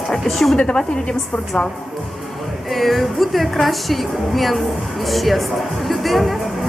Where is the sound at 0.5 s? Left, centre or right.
Left.